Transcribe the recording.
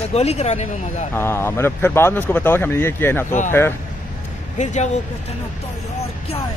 गोली कराने में मजा आता है। हाँ, मतलब फिर बाद में उसको बताओ कि हमने ये किया है ना, तो फिर जब वो कहता ना तो यार क्या है।